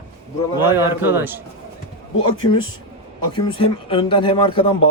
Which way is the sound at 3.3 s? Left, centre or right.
Centre.